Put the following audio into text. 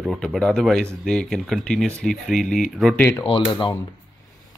Rotor, but otherwise they can continuously freely rotate all around.